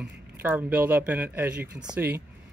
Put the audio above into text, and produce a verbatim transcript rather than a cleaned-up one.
Carbon buildup in it, as you can see.